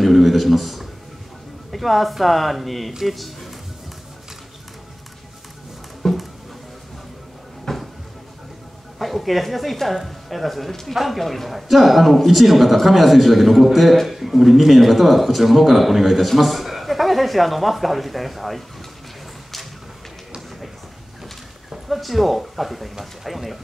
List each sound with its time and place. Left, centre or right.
0.0 s a sound: centre
1.7 s a man's voice: centre
6.0 s music: centre
7.7 s a sound: centre
8.9 s a man's voice: centre
21.8 s a man's voice: centre